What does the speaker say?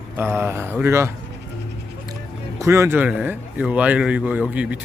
아, 우리가 9년 전에 이 와이너 이거 여기 밑에.